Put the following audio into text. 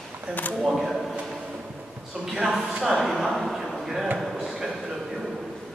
En fågel som krafsar i marken och gräver och skvätter upp jord.